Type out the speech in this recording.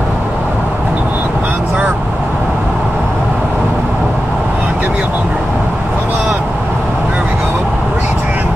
Come on, Panzer. Come on, give me 100. Come on. There we go. Regen.